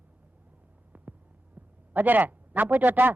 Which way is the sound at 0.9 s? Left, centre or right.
Right.